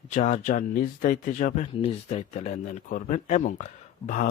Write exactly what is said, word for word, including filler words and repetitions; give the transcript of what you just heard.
যার যার নিজ দায়িত্বে যাবেন, নিজ দায়িত্বে লেনদেন করবেন এবং।